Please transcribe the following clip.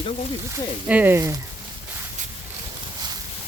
이런 공기 밑에. 예.